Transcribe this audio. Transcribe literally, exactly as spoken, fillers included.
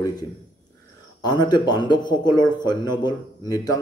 কৰিছিল। আনহাতে পাণ্ডৱসকলৰ সৈন্যবল নিতান্ত।